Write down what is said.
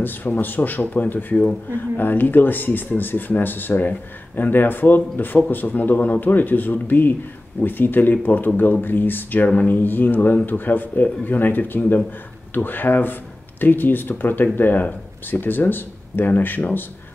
From a social point of view, legal assistance if necessary. And therefore, the focus of Moldovan authorities would be with Italy, Portugal, Greece, Germany, England, to have United Kingdom, to have treaties to protect their citizens, their nationals.